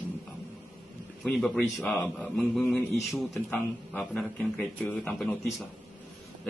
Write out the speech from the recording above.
Punya beberapa isu, mengenai isu tentang penarikan kereta tanpa notis lah.